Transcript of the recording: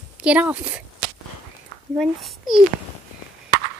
Get off. You want to see?